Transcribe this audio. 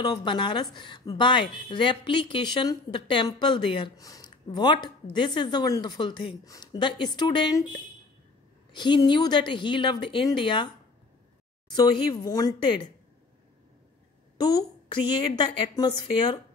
Of Banaras by replication the temple there. What this is the wonderful thing. The student, he knew that he loved India, so he wanted to create the atmosphere.